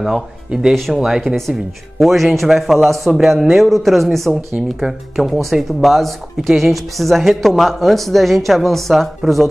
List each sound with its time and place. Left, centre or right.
0.0 s speech: centre